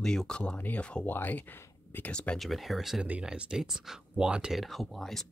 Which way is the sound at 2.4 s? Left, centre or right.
Centre.